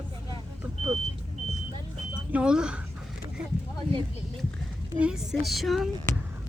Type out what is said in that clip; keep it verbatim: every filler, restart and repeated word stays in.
Ne oldu? Neyse, şu an.